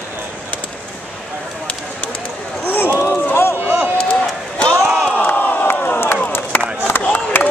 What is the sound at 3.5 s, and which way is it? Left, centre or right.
Run, right.